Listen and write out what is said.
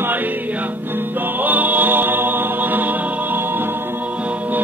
María.